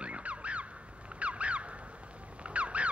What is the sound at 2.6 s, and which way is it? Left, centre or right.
Duck, right.